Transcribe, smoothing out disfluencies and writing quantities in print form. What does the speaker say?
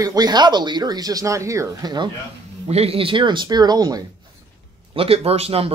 We have a leader, he's just not here, you know. Yeah. He's here in spirit only. Look at verse number